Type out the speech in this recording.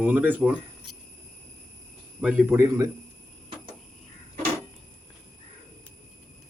3 teaspoon മല്ലിപ്പൊടി ഉണ്ട്.